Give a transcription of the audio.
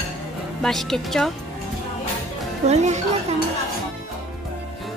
맛있겠죠? 원래 하나도 안.